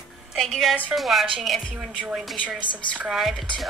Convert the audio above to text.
Thank you guys for watching. If you enjoyed, be sure to subscribe to